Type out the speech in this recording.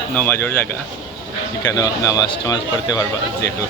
নমাজের জায়গা, এখানে নামাজ টামাজ পড়তে পারবা যে কেউ।